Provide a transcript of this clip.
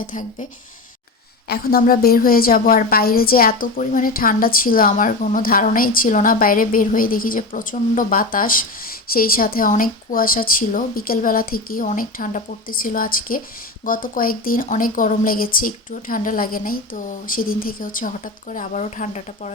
থাকবে। এখন আমরা বের হয়ে যাব। আর বাইরে যে এত পরিমাণে ঠান্ডা ছিল আমার কোনো ধারণাই ছিল না। বাইরে বের হয়ে দেখি যে প্রচণ্ড বাতাস, সেই সাথে অনেক কুয়াশা ছিল। বিকেলবেলা থেকেই অনেক ঠান্ডা পড়তেছিল আজকে। গত কয়েকদিন অনেক গরম লেগেছে, একটুও ঠান্ডা লাগে নাই। তো সেদিন থেকে হচ্ছে হঠাৎ করে আবারও ঠান্ডাটা পড়া।